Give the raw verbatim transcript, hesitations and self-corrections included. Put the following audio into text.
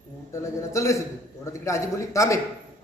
उठायला गेला, चल रे सिद्धू. थोडा तिकडे आजी बोली, थांबे.